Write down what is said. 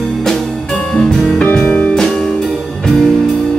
(no speech)